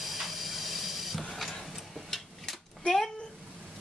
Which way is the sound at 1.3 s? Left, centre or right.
Centre.